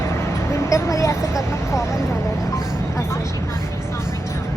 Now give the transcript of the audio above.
विंटरमध्ये असं करणं कॉमन झालं आहे असं.